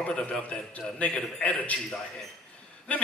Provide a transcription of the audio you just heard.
Robert, about that negative attitude I had. Let me